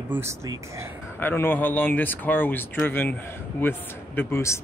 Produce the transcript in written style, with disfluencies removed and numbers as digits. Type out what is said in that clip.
Boost leak. I don't know how long this car was driven with the boost.